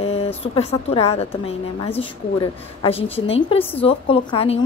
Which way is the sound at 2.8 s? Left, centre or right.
Left.